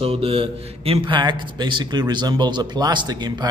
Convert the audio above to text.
So the impact basically resembles a plastic impact.